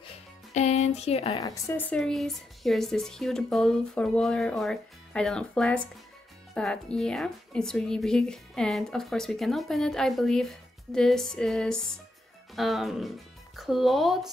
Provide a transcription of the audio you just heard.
And here are accessories. Here's this huge bottle for water, or I don't know, flask. But yeah, it's really big, and of course we can open it. I believe this is clothes.